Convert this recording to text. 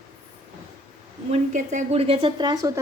मणक्याचा गुडघ्याचा त्रास होता.